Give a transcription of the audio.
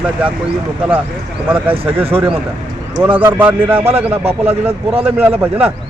ज्या कोणी लोकाला तुम्हाला काही सगळे सोयरे म्हणतात, 2012 निर्णय आम्हाला का ना बापाला दिला, पोराला मिळाला पाहिजे ना.